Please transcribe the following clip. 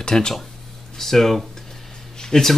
Potential. So it's a